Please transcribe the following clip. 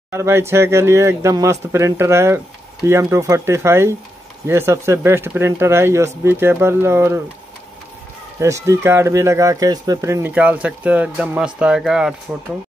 4x6 के लिए एकदम मस्त प्रिंटर है PM 245, ये सबसे बेस्ट प्रिंटर है। USB cable और SD card भी लगा के इस पर प्रिंट निकाल सकते हो, एकदम मस्त आएगा 8 फोटो।